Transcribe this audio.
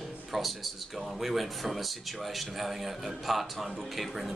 Process has gone. We went from a situation of having a part-time bookkeeper in the